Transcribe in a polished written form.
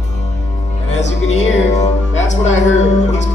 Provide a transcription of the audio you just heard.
And as you can hear, that's what I heard. He's